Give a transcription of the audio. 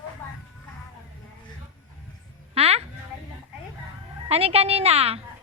Ha? Ani kanina?